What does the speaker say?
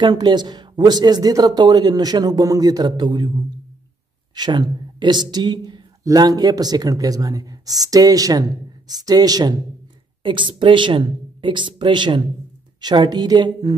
Place. اوس S دې طرف ته ولګېد، نو شن hook به موږ دې طرف ته ولیږو. شن، ST long A په second place باندې. Station, station. Expression, expression. Short E دی.